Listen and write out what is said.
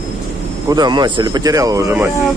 Куда мазь? Или потеряла уже мазь?